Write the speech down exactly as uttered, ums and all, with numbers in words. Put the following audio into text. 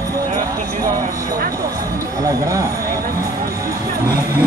Ja, geniet daar. Hulle reg.